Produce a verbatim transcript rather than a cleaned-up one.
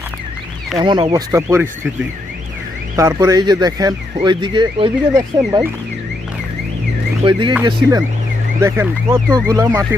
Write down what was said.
এমন অবস্থা পরিস্থিতি। তারপরে এই যে দেখেন ওইদিকে, ওইদিকে দেখছেন ভাই, ওইদিকে গেছিলেন, দেখেন কতগুলা মাটির।